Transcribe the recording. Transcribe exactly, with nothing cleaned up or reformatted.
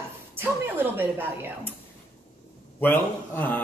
Tell me a little bit about you. Well, uh,